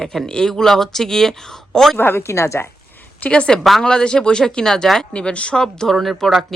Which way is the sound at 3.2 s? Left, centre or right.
Left.